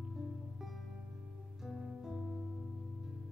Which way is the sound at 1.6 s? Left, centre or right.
Centre.